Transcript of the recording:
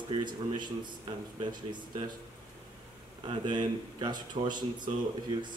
Periods of remissions and eventually leads to death. And then gastric torsion, so if you